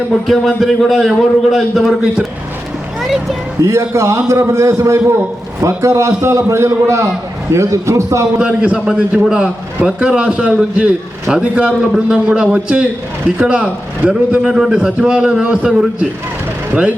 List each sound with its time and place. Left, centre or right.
0.3 s a man's voice: centre
3.6 s a man's voice: right
8.4 s a man's voice: centre